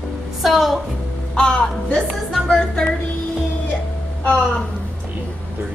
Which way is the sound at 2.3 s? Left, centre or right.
Centre.